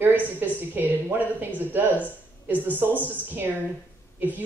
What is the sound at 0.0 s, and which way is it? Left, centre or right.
A woman's voice, right.